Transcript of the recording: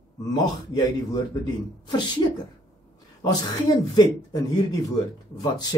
Mag jy die woord bedien? Verseker. Daar's geen wet in hierdie woord wat sê.